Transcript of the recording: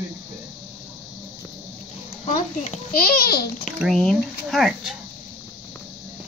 Egg. Green heart.